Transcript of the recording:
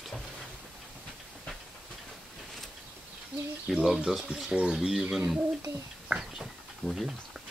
He loved us before we even were here.